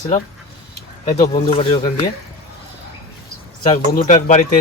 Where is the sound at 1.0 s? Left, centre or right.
Centre.